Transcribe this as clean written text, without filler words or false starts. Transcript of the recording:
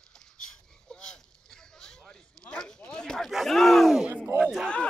Let's go.